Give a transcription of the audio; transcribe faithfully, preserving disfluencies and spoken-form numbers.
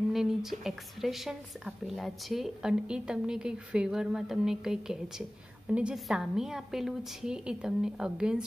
તમને નીચે એક્સપ્રેશન્સ આપેલા છે અને એ તમને કંઈક ફેવરમાં તમને કંઈ કહે છે અને જે સામે આપેલું છે એ તમને અગેન્સ્ટ.